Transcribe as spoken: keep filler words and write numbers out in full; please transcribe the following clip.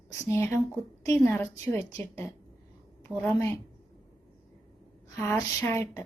സ്നേഹം കുത്തി നിറച്ചു വെച്ചിട്ട് പുറമെ ഹാർഷായിട്ട്.